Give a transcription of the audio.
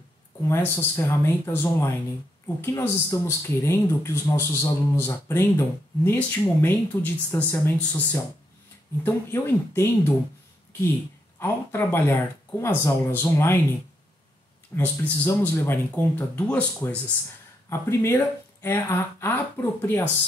com essas ferramentas online? O que nós estamos querendo que os nossos alunos aprendam neste momento de distanciamento social? Então, eu entendo que, ao trabalhar com as aulas online, nós precisamos levar em conta duas coisas. A primeira é a apropriação.